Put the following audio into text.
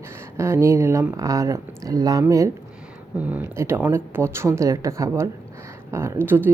নিয়ে নিলাম। আর লামের এটা অনেক পছন্দের একটা খাবার। আর যদি